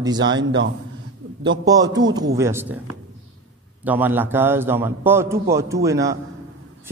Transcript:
design, donk partou ou trouve aster. Dan bann lakaz, partou, partou ena.